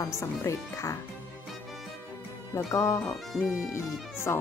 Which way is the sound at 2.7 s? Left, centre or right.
Left.